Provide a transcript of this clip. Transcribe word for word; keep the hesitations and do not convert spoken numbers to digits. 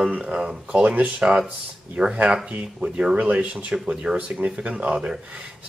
Um, calling the shots, you're happy with your relationship with your significant other.